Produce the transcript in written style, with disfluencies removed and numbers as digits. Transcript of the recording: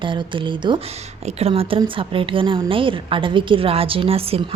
తెలీదు. ఇక్కడ మాత్రం సపరేట్గానే ఉన్నాయి. అడవికి రాజైన సింహ.